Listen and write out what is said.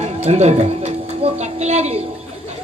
ಎಂತಾಯ್ತು? ಓ, ಕತ್ತಲೆ ಆಗ್ಲಿಲ್ಲ.